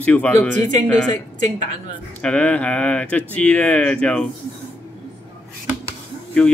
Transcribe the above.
燒法。玉子蒸都識蒸蛋嘛。係啦，係卒之咧就叫。